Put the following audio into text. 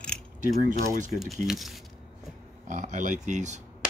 D-rings are always good to keep. I like these.